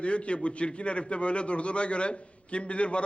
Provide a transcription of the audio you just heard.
Diyor ki bu çirkin herif de böyle durduğuna göre kim bilir bana.